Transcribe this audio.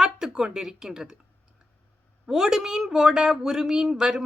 காத்து கொண்டிருக்கின்றது. ஓடுமீன் ஓட உருமீன் வரும்.